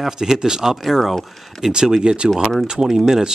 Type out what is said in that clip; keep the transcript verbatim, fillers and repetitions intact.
Have to hit this up arrow until we get to a hundred twenty minutes.